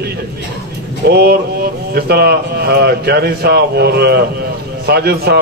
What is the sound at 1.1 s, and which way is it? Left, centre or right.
Speech, right.